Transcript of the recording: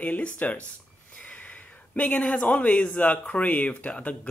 A-listers. Meghan has always craved the